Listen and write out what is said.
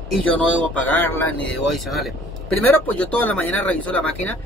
Y yo no debo apagarla ni debo adicionales. Primero, pues yo toda la mañana reviso la máquina.